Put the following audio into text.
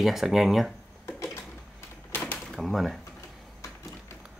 Nhá, sạc nhanh nhá. Cắm vào này.